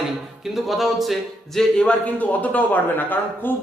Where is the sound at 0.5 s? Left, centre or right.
Centre.